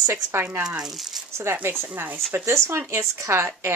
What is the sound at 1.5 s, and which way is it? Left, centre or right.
Speech, right.